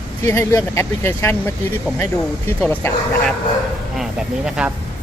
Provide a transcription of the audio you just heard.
ที่ให้เลือกแอปพลิเคชันเมื่อกี้ที่ผมให้ดูที่โทรศัพท์นะครับ แบบนี้นะครับ